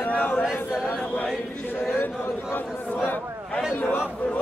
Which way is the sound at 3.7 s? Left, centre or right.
Left.